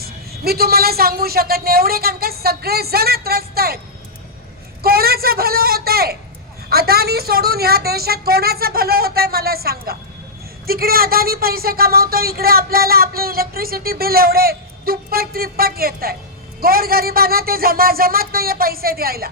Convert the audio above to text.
मी तुम्हाला सांगू शकत नाही एवढे, कारण का सगळे जण त्रस्त आहेत. कोणाचं भलं होत आहे? अदानी सोडून ह्या देशात कोणाचं भलं होत आहे मला सांगा. तिकडे अदानी पैसे कमावतो, इकडे आपल्याला आपले इलेक्ट्रिसिटी बिल एवढे दुप्पट तिप्पट येत आहे. गोरगरिबांना ते जमत नाहीये पैसे द्यायला.